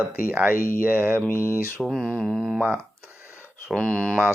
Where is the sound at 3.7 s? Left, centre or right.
Centre.